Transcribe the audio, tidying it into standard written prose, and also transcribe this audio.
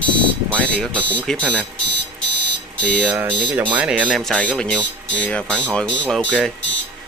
Máy thì rất là khủng khiếp ha anh em. Thì những cái dòng máy này anh em xài rất là nhiều thì phản hồi cũng rất là ok.